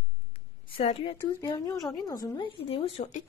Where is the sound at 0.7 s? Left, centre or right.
Left.